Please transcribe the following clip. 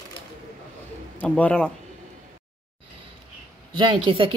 Então, bora lá. Gente, esse aqui